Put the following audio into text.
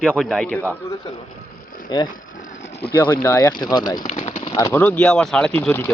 উঠিয়া কই নাই টেকা। উঠিয়া কই নাই, 1 টেকাও নাই। আর হনো গিয়া আবার 350 দিতে।